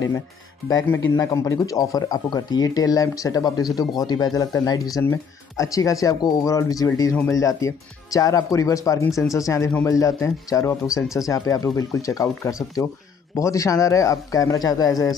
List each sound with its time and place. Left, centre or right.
0.7 s speech: centre